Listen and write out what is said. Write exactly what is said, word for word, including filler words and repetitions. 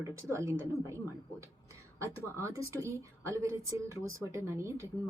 ಪ್ರಾಡಕ್ಟ್ಸ್ದು ಅಲ್ಲಿಂದನೂ by ಮಾಡ್ಬೋದು. ಅಥವಾ ಆದಷ್ಟು ಈ aloe vera gel, rose water ನಾನು ಏನು ರೆಕಮೆಂಡ್.